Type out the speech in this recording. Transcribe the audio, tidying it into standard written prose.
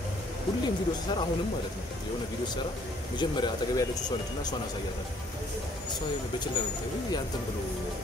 ሁሌም ቪዲዮ ስሰራ፣ አሁንም ማለት ነው፣ የሆነ ቪዲዮ ስሰራ መጀመሪያ አጠገብ ያለችው እሷ ነች እና እሷን አሳያታለሁ። እሷ የሆነ በችላ ነው የምታየው፣ ያንተን ብሎ።